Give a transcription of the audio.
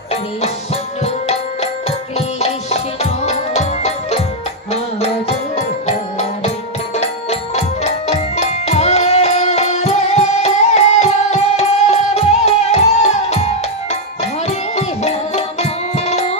Krishna Krishna Hare Hare, Hare Ram, Hare Ram.